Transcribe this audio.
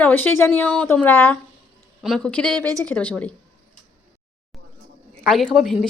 অবশ্যই জানিও তোমরা। আমার খুব খিদে পেয়েছে, খেতে বসে পড়ি। আগে খাবো ভেন্ডি।